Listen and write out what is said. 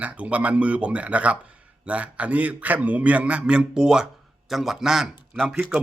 นะถุงประมาณมือผมเนี่ยนะครับนะอันนี้แคบหมูเมียงนะเมียงปัวจังหวัดน่านน้ำพริกก็